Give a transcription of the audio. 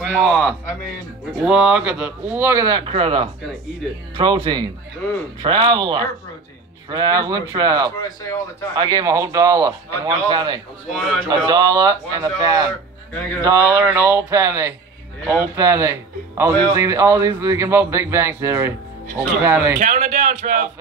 Moth. I mean, look at that critter. Gonna eat it. Protein. Traveler. Pure protein. Traveling travel. That's what I say all the time. I gave him a whole dollar and one penny. A dollar and a pen. Dollar and old penny. Yeah. Old penny. All these thinking about Big Bang Theory. Old penny. Count it down, Trev.